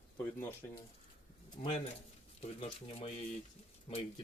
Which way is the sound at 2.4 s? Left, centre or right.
Left.